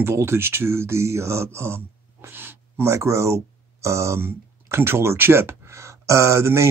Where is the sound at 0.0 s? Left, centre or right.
Right.